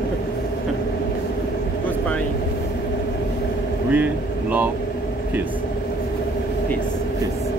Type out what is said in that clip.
Goodbye. We love peace. Peace. Peace.